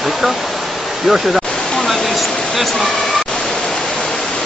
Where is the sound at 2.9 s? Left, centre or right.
Centre.